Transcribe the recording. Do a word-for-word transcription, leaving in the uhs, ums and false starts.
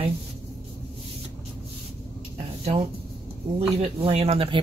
Uh, don't leave it laying on the paper.